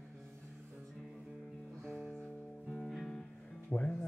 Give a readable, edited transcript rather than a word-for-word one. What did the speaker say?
When